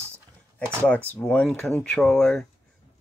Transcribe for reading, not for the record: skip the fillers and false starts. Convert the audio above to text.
Xbox One controller.